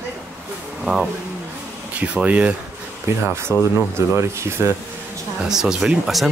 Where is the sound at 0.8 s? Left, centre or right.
Centre.